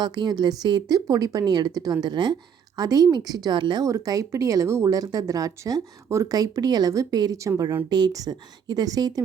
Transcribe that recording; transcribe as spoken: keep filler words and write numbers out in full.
பாக்கையும் இதில் சேர்த்து பொடி பண்ணி எடுத்துகிட்டு வந்துடுறேன். அதே மிக்சி ஜாரில் ஒரு கைப்பிடி அளவு உலர்ந்த திராட்சை, ஒரு கைப்பிடி அளவு பேரிச்சம்பழம் டேட்ஸு இதை சேர்த்து.